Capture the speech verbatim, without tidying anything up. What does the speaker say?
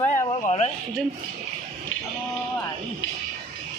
भाइ अब घरै जाउँ। अब हामी।